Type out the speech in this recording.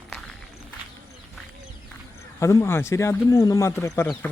അതും ശരി, അത് മൂന്നും മാത്രമേ പരസ്പരം.